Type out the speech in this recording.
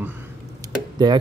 They